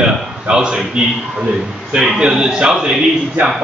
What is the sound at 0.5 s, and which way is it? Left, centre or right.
Speech, centre.